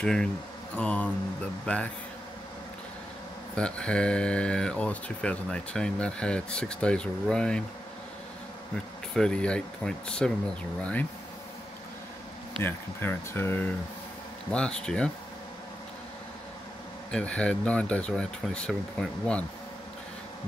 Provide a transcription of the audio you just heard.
June on the back. That had, oh, it's 2018, that had 6 days of rain with 38.7 mils of rain. Yeah, comparing to last year, it had 9 days of rain, 27.1.